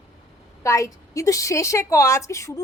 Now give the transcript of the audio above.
Kite, কিন্তু শেষে ক, আজকে শুরু।